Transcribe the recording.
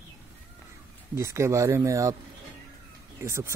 जिसके बारे में आप ये सब।